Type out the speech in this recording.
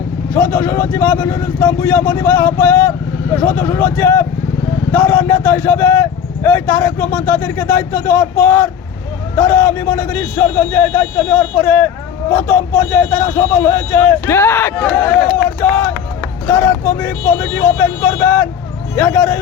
সদস্য সচিব আমিনুল ইসলাম ভুইয়া মণিভাই আহ্বায়ক সদস্য সচিব, তারা নেতা হিসাবে এই তারেক রহমান তাদেরকে দায়িত্ব দেওয়ার পর তারা, আমি মনে করি ঈশ্বরগঞ্জে এই দায়িত্ব নেওয়ার পরে প্রথম পর্যায়ে তারা সফল হয়েছে। পর্যায়ে তারা কমিটি ওপেন করবেন 11।